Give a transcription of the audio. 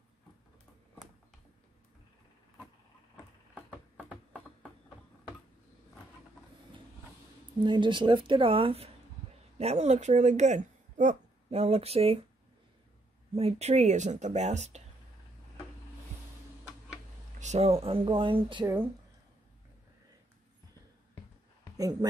And I just lift it off. That one looks really good. Oh, now look, see, my tree isn't the best. So I'm going to ink my